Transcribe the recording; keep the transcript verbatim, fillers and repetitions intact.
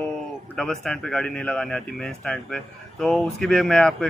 Double stand पे गाड़ी नहीं लगानी आती, मेन स्टैंड पे, तो उसकी भी मैं आपको।